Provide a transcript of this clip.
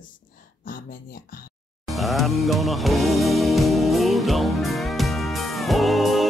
Amen ja. I'm gonna hold on.